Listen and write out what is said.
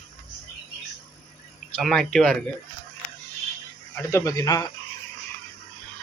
செம்ம ஆக்டிவாக இருக்குது. அடுத்து பார்த்தீங்கன்னா.